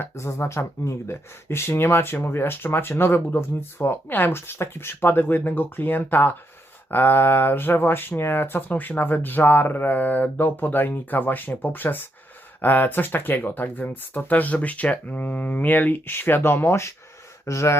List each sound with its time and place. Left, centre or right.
0.0 s speech: left